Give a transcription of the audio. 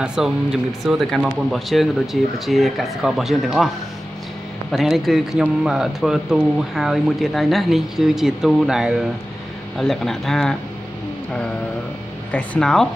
សូមជម្រាបសួរទៅកាន់បងប្អូនរបស់យើងក៏ដូចជាប្រជាកសិកររបស់យើងទាំងអស់។ បាទថ្ងៃនេះគឺខ្ញុំធ្វើទូហើយមួយទៀតហើយណា។ នេះគឺជាទូដែលលក្ខណៈថាកេះស្នោ។